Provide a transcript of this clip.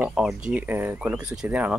Oggi quello che succede nella